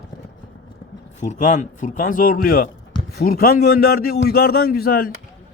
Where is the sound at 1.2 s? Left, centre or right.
Left.